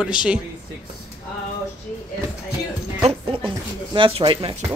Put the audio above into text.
Is she? 46. Oh, she is a Oh, that's right, Maximus.